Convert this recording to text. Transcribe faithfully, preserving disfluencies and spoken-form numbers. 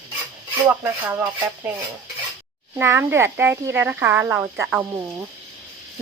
ลวกนะคะ รอแป๊บหนึ่ง น้ำเดือดได้ที่แล้วนะคะ เราจะเอาหมู